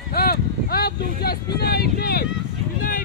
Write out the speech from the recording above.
Там, Абду, у тебя спина игрок! Спина.